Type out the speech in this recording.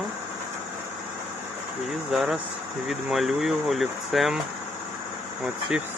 І зараз відмалюю олівцем оці.